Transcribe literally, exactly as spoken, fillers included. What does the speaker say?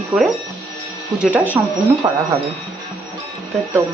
করে পুজোটা সম্পূর্ণ করা হবে। তো।